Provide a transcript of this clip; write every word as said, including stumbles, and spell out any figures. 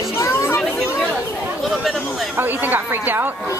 Oh, Ethan got freaked out?